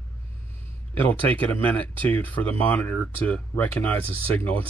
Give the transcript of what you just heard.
It'll take it a minute too for the monitor to recognize the signal.